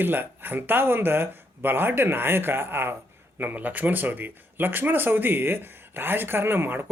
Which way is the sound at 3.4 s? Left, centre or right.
Right.